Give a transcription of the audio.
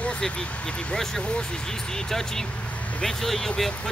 Horse, if you brush your horse, he's used to you touching him. Eventually you'll be able to put